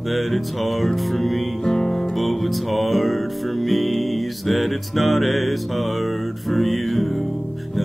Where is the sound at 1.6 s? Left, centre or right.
Centre.